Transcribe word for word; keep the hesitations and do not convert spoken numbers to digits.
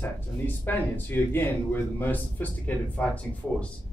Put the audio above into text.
And these Spaniards, who again were the most sophisticated fighting force.